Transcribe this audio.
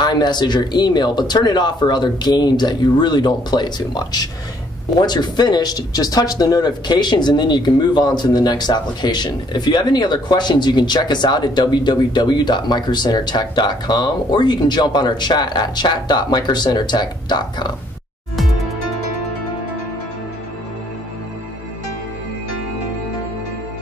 iMessage or email, but turn it off for other games that you really don't play too much. Once you're finished, just touch the notifications and then you can move on to the next application. If you have any other questions, you can check us out at www.microcentertech.com, or you can jump on our chat at chat.microcentertech.com.